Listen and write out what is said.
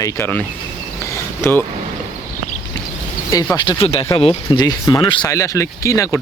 এই কারণে। তো এই পাশটা একটু দেখাবো যে মানুষ চাইলে আসলে কি না করতে।